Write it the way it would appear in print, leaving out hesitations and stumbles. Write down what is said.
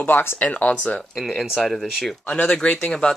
Box and also in the inside of the shoe. Another great thing about